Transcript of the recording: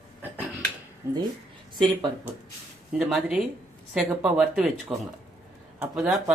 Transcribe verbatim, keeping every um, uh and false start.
இது சிரிப்பருப்பு இந்த மாதிரி சிகப்பாக வறுத்து வச்சுக்கோங்க. அப்போ தான்.